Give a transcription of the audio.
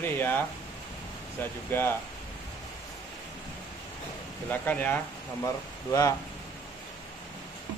Ya. Bisa juga. Silakan ya, nomor 2.